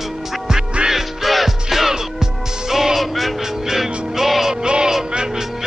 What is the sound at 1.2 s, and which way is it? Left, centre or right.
Music, centre.